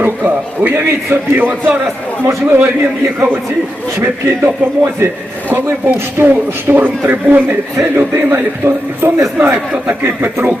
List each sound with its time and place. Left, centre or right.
0.0 s a man's voice: right
4.0 s speech: right
7.9 s speech: right
9.4 s speech: right